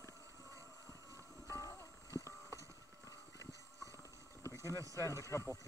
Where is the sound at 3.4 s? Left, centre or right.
Right.